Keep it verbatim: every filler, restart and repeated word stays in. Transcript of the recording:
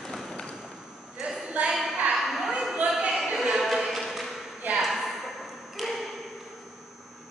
Just leg pat. Really look at him, Ellie. Yes. Come here.